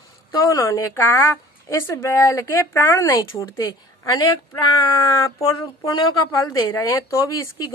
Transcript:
तो उन्होंने कहा, इस बैल के प्राण नहीं छूटते, अनेक पुण्यों का फल दे रहे हैं तो भी इसकी।